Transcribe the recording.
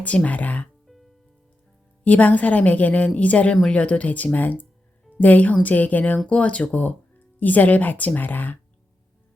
받지 마라. 이방 사람에게는 이자를 물려도 되지만 내 형제에게는 꾸어주고 이자를 받지 마라.